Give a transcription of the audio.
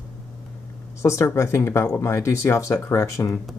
So let's start by thinking about what my DC offset correction